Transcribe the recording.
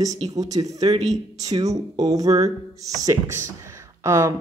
This equal to 32 over 6.